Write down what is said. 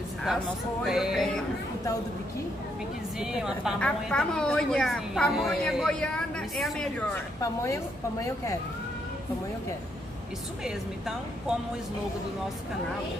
Da nossa terra. O tal do piqui? Piquizinho, a pamonha. A pamonha goiana é a melhor. Pamonha eu quero. Pamonha eu quero. Isso mesmo. Então, como o slogan do nosso canal, de